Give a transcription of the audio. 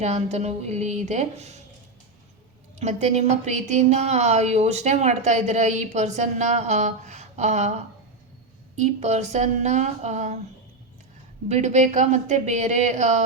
ಅಂತಲೂ ಇಲ್ಲಿ ಇದೆ. ಮತ್ತು ನಿಮ್ಮ ಪ್ರೀತಿನ ಯೋಚನೆ ಮಾಡ್ತಾ ಇದ್ದೀರಾ. ಈ ಪರ್ಸನ್ನ ಬಿಡಬೇಕಾ ಮತ್ತು ಬೇರೆ.